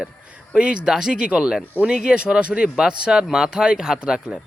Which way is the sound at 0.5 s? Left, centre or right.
Right.